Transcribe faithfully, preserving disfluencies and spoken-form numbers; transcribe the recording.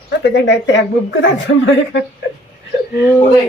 มันเป็นจังไดแตกบึมก็ทันสมัยค่ะ บ่เคย